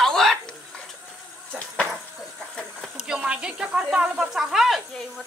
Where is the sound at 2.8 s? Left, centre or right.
Centre.